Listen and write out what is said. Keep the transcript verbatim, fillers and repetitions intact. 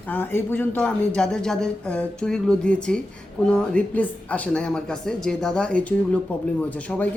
এই পর্যন্ত আমি যাদের যাদের চুড়িগুলো দিয়েছি কোনো রিপ্লেস আসে নাই আমার কাছে যে দাদা এই চুড়িগুলো প্রবলেম হয়েছে। সবাইকে।